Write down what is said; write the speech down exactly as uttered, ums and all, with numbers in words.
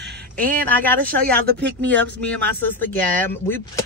And I gotta show y'all the pick-me-ups me and my sister got. We